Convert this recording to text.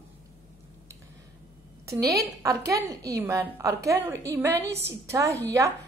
2. أركان الإيمان. أركان الإيمان 6 هي: